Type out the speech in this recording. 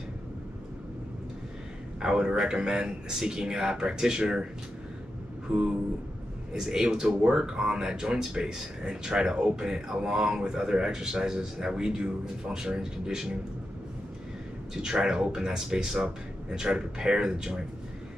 I would recommend seeking a practitioner who is able to work on that joint space and try to open it along with other exercises that we do in functional range conditioning to try to open that space up and try to prepare the joint.